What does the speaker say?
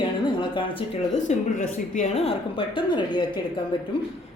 നിങ്ങളെ കാണിച്ചിട്ടുള്ളത്. സിമ്പിൾ റെസിപ്പിയാണ്, ആർക്കും പെട്ടെന്ന് റെഡിയാക്കി എടുക്കാൻ പറ്റും.